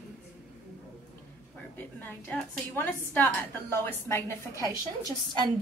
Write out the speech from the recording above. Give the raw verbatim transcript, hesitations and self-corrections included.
We're a bit magged out. So you want to start at the lowest magnification, just and